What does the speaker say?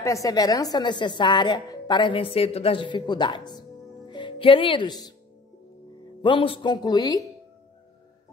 Perseverança necessária para vencer todas as dificuldades. Queridos, vamos concluir?